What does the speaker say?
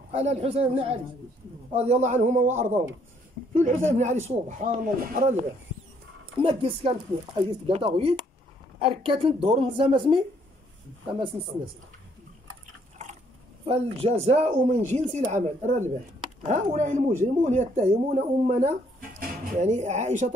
على الحسين بن علي رضي الله عنهما وأرضاهما. Tlul Lḥusayn bn Ɛli, سبحان الله, ara lbal. Ma gis skarn ntni? Ar gis tggan taɣuyyit, ar kkaten ḍḍhur n tama s mi? Tama n ssnasl. فالجزاء من جنس العمل. Ara lbal. هؤلاء المجرمون يتهمون أمنا، يعني عائشة.